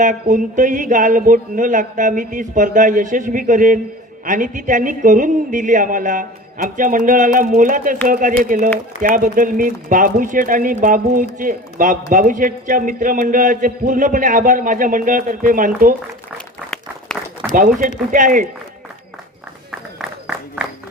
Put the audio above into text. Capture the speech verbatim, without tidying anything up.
कोणतंही गालबोट न लागता मी ती स्पर्धा यशस्वी करेन आणि ती त्यांनी करून दिली आम्हाला. आमच्या मंडळाला मोलाचं सहकार्य केलं, त्याबद्दल मी बाबूशेठ आणि बाबूचे बा बाबूशेठच्या मित्रमंडळाचे पूर्णपणे आभार माझ्या मंडळातर्फे मानतो. बाबूशेठ कुठे आहेत?